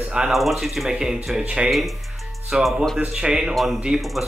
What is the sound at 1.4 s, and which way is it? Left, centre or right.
Speech, right.